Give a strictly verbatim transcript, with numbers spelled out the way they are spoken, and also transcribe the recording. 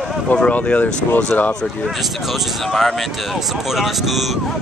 over all the other schools that offered you? Just the coaches' environment, the support of the school.